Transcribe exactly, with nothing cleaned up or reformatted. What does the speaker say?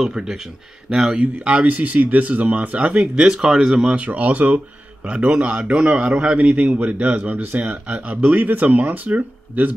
Prediction. Now you obviously see this is a monster. I think this card is a monster also, but I don't know. I don't know. I don't have anything what it does. But I'm just saying I, I believe it's a monster. This.